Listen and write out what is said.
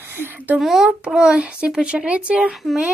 Тому про ці печериці ми.